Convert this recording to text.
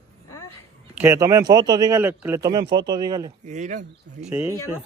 Que tomen fotos, dígale, que le tomen fotos, dígale. Mira. Sí, sí.